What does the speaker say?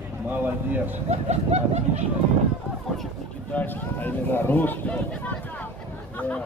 Молодец. Отлично. Хочет не китайский, а именно русский. Да.